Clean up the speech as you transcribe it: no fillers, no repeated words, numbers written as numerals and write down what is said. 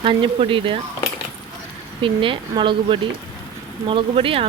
മഞ്ഞൾപ്പൊടി ഇടുക, പിന്നെ മുളക് പൊടി. മുളക് പൊടി.